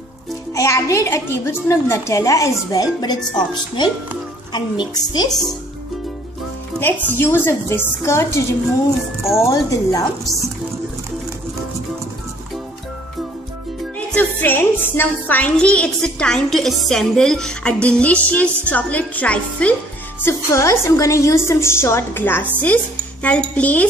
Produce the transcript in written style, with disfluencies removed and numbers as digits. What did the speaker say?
I added a tablespoon of Nutella as well, but it's optional, and mix this. Let's use a whisker to remove all the lumps. Alright, so friends, now finally it's the time to assemble a delicious chocolate trifle. So first I'm going to use some short glasses. I'll place